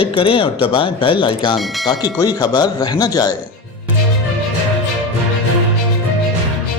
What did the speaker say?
करें और दबाएं बेल आइकन ताकि कोई खबर रह न जाए।